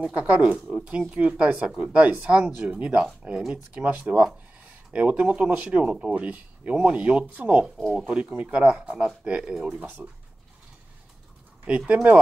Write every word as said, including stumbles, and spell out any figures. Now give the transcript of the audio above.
にかかる緊急対策だいさんじゅうにだんにつきましては、お手元の資料のとおり、主によっつの取り組みからなっております。いってんめは、